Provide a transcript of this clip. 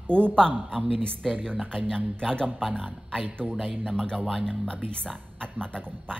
Upang ang ministeryo na kanyang gagampanan ay tunay na magawa niyang mabisa at matagumpay.